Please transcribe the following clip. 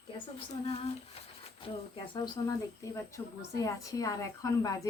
কেশব সোনা, তো কেশব সোনা দেখতেই পাচ্ছ বসে আছে। আর এখন বাজে।